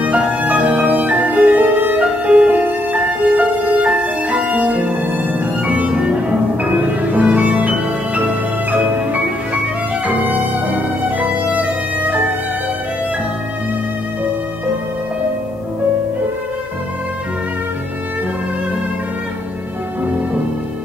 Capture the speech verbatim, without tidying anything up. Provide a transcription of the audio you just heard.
(no speech)